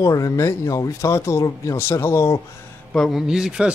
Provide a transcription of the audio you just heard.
And I met, you know, we've talked a little, you know, said hello, but when Musikfest